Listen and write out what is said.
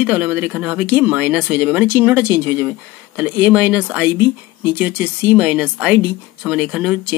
তাহলে আমাদের এখানে হবে কি? মাইনাস হয়ে যাবে, মানে চিহ্নটা চেঞ্জ হয়ে যাবে। তাহলে এ মাইনাস আইবি, নিচে হচ্ছে C minus ID সমান এখানেও।